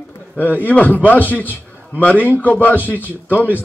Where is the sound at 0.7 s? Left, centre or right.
Left.